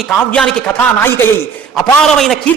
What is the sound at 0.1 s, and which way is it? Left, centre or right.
A man's voice, centre.